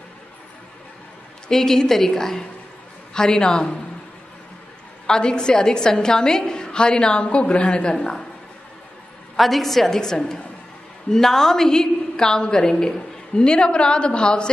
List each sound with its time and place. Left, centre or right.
1.5 s a woman's voice: centre
5.0 s a woman's voice: centre
9.4 s a woman's voice: centre; by 14.5 s left